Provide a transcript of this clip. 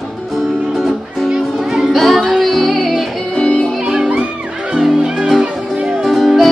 Valerie.